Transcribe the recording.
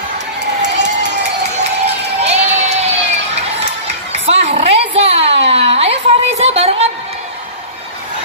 Fahreza. Ayo Fahreza barengan.